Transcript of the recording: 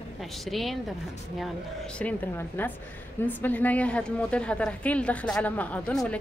20 درهم، يلا 20 درهم البنات. بالنسبة لهنايا هذا الموديل هذا راه كاين لداخل على ما أظن.